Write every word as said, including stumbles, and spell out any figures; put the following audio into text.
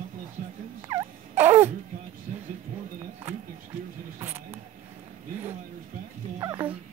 Couple of seconds. Wiercioch sends it toward the net. Dubnyk steers it aside. Niederreiter's back. Go on.